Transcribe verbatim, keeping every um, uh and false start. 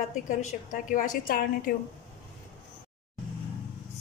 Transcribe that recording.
करू शकता किंवा अशी चाळणी ठेवून.